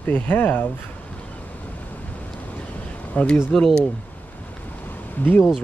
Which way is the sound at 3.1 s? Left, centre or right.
Left.